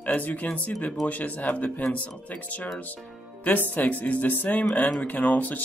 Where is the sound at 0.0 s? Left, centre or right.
Left.